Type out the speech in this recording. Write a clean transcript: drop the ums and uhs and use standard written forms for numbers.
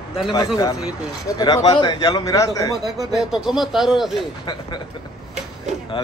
Darle más saborcito. Mira, cuate, ¿ya lo miraste? Me tocó matar ahora sí.